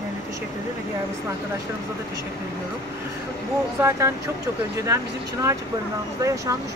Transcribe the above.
Teşekkür ederim ve diğer basın arkadaşlarımıza da teşekkür ediyorum. Bu zaten çok çok önceden bizim Çınarcık Barınağımızda yaşanmış.